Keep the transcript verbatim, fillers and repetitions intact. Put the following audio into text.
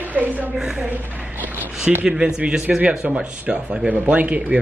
Face, don't get your face. She convinced me just because we have so much stuff. Like we have a blanket, we have